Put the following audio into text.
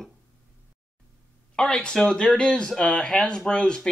All right, so there it is, Hasbro's